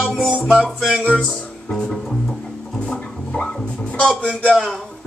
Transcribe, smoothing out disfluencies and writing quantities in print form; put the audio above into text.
I move my fingers up and down.